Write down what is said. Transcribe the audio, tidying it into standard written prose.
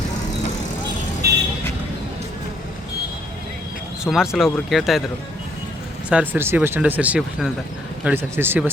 ಸುಮಾರು ಸಲ ಒಬ್ಬರು ಕೇಳ್ತಾಯಿದ್ರು, sir Sirsi bus stand, Sirsi bus stand ಅಂತ. ನೋಡಿ ಸರ್, ಸಿರ್ಸಿ ಬಸ್.